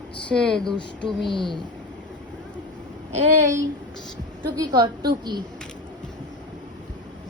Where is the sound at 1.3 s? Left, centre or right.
Left.